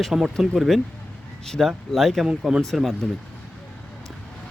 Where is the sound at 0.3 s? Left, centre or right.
Centre.